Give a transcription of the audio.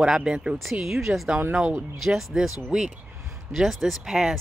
What I've been through. T, you just don't know. Just this week, just this past